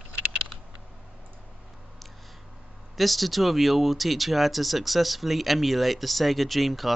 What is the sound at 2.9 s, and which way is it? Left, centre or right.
Speech, centre.